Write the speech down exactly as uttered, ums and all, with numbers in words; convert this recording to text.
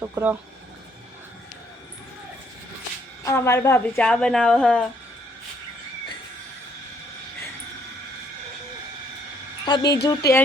છોકરો. આ મારી ભાભી ચા બનાવે હ. આ બીજું.